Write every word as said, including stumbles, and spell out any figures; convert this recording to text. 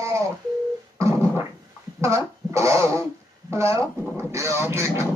Hello? Hello? Hello? Yeah, I'll take the.